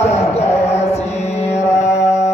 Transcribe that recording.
يسيرا.